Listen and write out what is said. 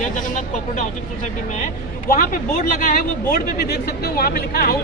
जय Jagannath cooperative housing society में है। वहाँ पे बोर्ड लगा है, वो बोर्ड पे भी देख सकते हो, वहाँ पे लिखा है हाउस।